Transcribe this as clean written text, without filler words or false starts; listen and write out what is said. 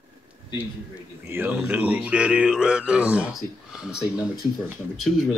Things with radio. Y'all know who that is right now. Roxy, I'm gonna say number two first. Number two is really.